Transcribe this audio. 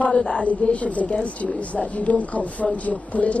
Part of the allegations against you is that you don't confront your political